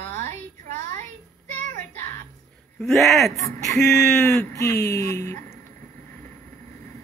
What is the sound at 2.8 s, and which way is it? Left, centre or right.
Speech, centre.